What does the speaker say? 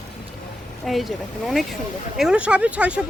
এই যে দেখেন, অনেক সুন্দর। এগুলো সবই 600।